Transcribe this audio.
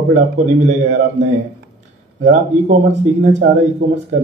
Profit आपको नहीं मिलेगा अगर आप नए हैं। अगर आप ई कॉमर्स सीखना चाह रहे हैं, ई कॉमर्स।